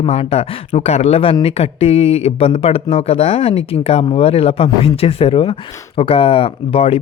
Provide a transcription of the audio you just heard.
మాట, నువ్వు కర్రలు అవన్నీ కట్టి ఇబ్బంది పడుతున్నావు కదా, నీకు ఇంకా అమ్మవారు ఇలా పంపించేశారు ఒక బాడీ.